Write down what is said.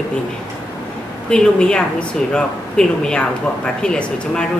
ပေးမယ်။ ဖွင့်လို့မရဘူးဆိုတော့ ဖွင့်လို့မရဘူးပေါ့။ ဘာဖြစ်လဲဆို ကျမတို့